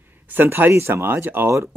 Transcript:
संथाली समाज और।